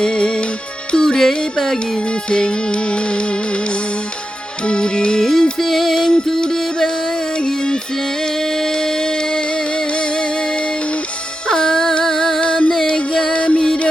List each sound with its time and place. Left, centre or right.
0.0 s music: centre
4.6 s music: centre
11.4 s a sound: centre
12.4 s music: centre